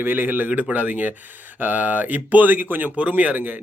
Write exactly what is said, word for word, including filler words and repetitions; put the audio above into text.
வேலைகளில் ஈடுபடாதீங்க. ஆஹ் இப்போதைக்கு கொஞ்சம் பொறுமையா இருங்க.